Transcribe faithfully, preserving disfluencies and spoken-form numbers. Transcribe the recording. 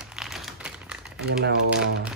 Anh em nào.